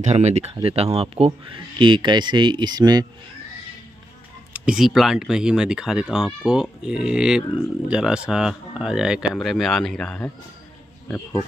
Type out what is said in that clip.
इधर मैं दिखा देता हूँ आपको कि कैसे इसमें, इसी प्लांट में ही मैं दिखा देता हूँ आपको। ये ज़रा सा आ जाए, कैमरे में आ नहीं रहा है, मैं फोकस।